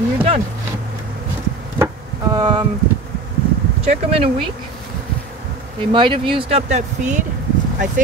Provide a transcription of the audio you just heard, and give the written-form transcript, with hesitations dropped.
You're done. Check them in a week. They might have used up that feed. I think.